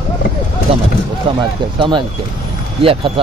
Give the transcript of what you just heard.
संभल के संभल के संभल के, ये खतरा।